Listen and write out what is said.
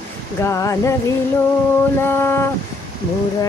गानविलोला.